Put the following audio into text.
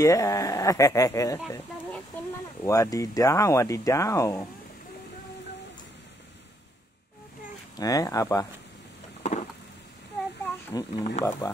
Ya. Wadidaw, wadidaw. Apa? Papa.